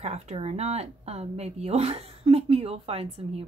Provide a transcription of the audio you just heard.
Crafter or not, maybe you'll find some humor.